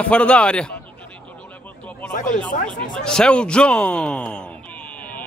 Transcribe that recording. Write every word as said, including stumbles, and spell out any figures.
Fora da área. Sai, sai, sai. Céu John.